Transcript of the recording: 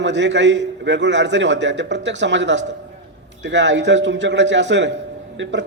मध्ये काही वेगवेगळ्या अडचणी होत्या, त्या प्रत्येक समाजात असतात. ते काय इथंच तुमच्याकडेच असं नाही, ते.